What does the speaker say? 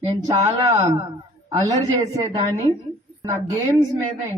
నేను చాలా అల్లరి చేసేదాన్ని. నా గేమ్స్ మీద.